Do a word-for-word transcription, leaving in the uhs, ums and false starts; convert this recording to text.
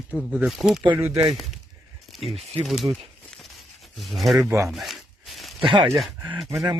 Тут буде купа людей, і всі будуть з грибами. Та, я, мене.